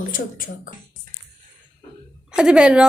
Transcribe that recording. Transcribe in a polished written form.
Çok çok. Hadi Berra.